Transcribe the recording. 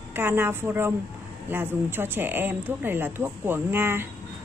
Canephron là dùng cho trẻ em, thuốc này là thuốc của Nga.